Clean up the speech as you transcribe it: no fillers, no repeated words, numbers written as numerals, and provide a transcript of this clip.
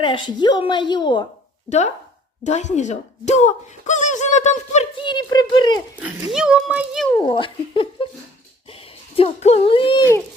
Ё-моё! Да? Да, Сніжок? Да! Коли вже Натан в квартирі прибере? Ё-моё! Да, коли?